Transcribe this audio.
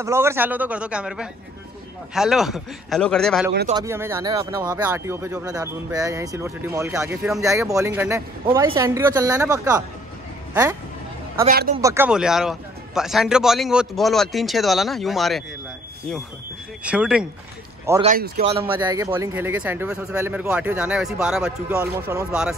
Vloggers hello तो कर दो कैमरे पे, हेलो हेलो कर दिया भाई लोगों ने। तो अभी हमें जाना है अपना वहाँ पे RTO पे, जो अपना देहरादून पे है, यहीं silver city mall के आगे। फिर हम जाएंगे बॉलिंग करने। ओ भाई सैंड्रियो चलना है ना पक्का है? अब यार तुम पक्का बोले यार, सैंड्रियो बॉलिंग वो बॉल वाला 3 छेद वाला ना, यूँ मारे यूँ शूटिंग। और गाइस उसके बाद हम वहाँ जाएंगे बॉलिंग खेलेंगे सेंटर पे। सबसे पहले मेरे को RTO जाना है, वैसे 12 बज चुके हैं, ऑलमोस्ट 12।